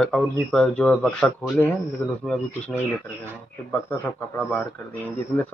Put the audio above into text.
और भी जो है बक्सा खोले हैं, लेकिन उसमें अभी कुछ नहीं लेकर गए हैं। सिर्फ बक्सा सब कपड़ा बाहर कर दिए हैं, जिसमें।